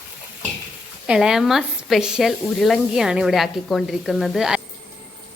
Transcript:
ഇളയമ്മ special ഉരുളങ്കിയാണ് ഇവിടെ ആക്കിക്കൊണ്ടിരിക്കുന്നത്.